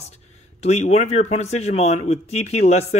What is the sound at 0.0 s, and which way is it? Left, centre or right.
Speech, left.